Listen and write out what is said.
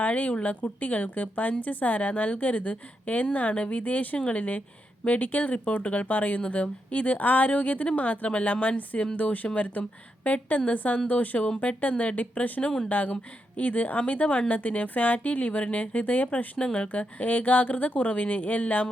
താഴെയുള്ള കുട്ടികൾക്ക് പഞ്ചസാര നൽകരുത് എന്നാണ് വിദേശങ്ങളിലെ മെഡിക്കൽ റിപ്പോർട്ടുകൾ പറയുന്നത്. ഇത് ആരോഗ്യത്തിന് മാത്രമല്ല മനസ്സിനും ദോഷം വരുത്തും. പെട്ടെന്ന് സന്തോഷവും പെട്ടെന്ന് ഡിപ്രഷനും ഉണ്ടാകും. ഇത് അമിതവണ്ണത്തിന്, ഫാറ്റി ലിവറിന്, ഹൃദയ പ്രശ്നങ്ങൾക്ക്, ഏകാഗ്രത കുറവിന് എല്ലാം.